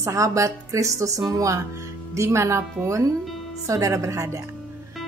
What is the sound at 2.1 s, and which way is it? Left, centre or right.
A woman's voice, right.